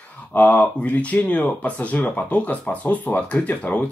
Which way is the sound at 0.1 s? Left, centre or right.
Left.